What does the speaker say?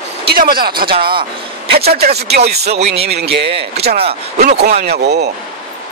끼자마자 나타나잖아. 폐차할 때가 쓸 게 어딨어, 고객님, 이런 게. 그렇잖아. 얼마나 고맙냐고.